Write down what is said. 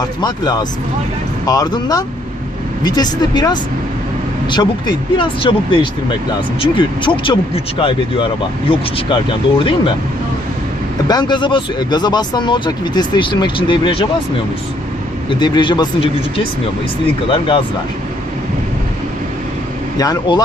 Artmak lazım. Ardından vitesi de biraz çabuk değil, biraz çabuk değiştirmek lazım. Çünkü çok çabuk güç kaybediyor araba yokuş çıkarken, doğru değil mi? Ben gaza basıyorum. Gaza bassam ne olacak ki? Vites değiştirmek için debriyaja basmıyor muyuz? Debriyaja basınca gücü kesmiyor mu? İstediğin kadar gaz ver. Yani olay